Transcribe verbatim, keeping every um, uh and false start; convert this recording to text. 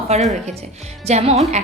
অফারও রেখেছে, যেমন।